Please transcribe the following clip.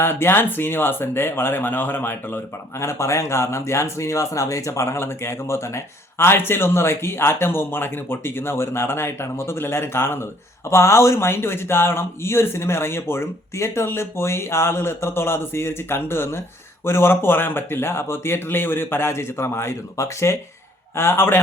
ധ്യാൻ ശ്രീനിവാസന്റെ വളരെ മനോഹരമായിട്ടുള്ള ഒരു പടം. അങ്ങനെ പറയാൻ കാരണം ധ്യാൻ ശ്രീനിവാസൻ അഭിനയിച്ച പടങ്ങളെന്ന് കേൾക്കുമ്പോൾ തന്നെ ആഴ്ചയിൽ ഒന്നിറക്കി ആറ്റം ബോംബ് കണക്കിന് പൊട്ടിക്കുന്ന ഒരു നടനായിട്ടാണ് മൊത്തത്തിൽ എല്ലാവരും കാണുന്നത്. അപ്പോൾ ആ ഒരു മൈൻഡ് വെച്ചിട്ടാകണം ഈ ഒരു സിനിമ ഇറങ്ങിയപ്പോഴും തിയേറ്ററിൽ പോയി ആളുകൾ എത്രത്തോളം അത് സ്വീകരിച്ച് കണ്ടു എന്ന് ഒരു ഉറപ്പ് പറയാൻ പറ്റില്ല. അപ്പോൾ തിയേറ്ററിലെ ഒരു പരാജയ ചിത്രമായിരുന്നു. പക്ഷേ അവിടെ.